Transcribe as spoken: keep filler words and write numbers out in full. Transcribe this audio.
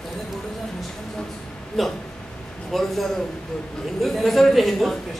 Were the Bodos are Muslims also? No, Bodos are uh, Hindus, majority Hindus.